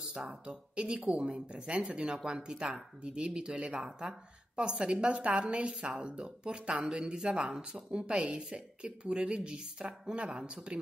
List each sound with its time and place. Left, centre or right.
0.3 s a woman's voice: right